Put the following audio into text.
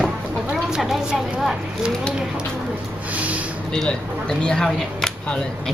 ผมไม่ต้องจับได้ใจเยอะอะ ไม่เยอะเท่านี้ ตีเลย แต่มีเท่านี้ ผ่านเลย